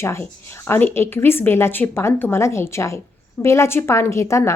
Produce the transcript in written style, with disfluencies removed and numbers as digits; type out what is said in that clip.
आहे आणि 21 बेलाचे पान तुम्हाला घ्यायचे आहे. बेलाचे पान घेताना.